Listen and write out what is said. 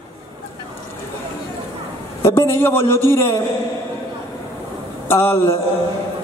Ebbene, io voglio dire al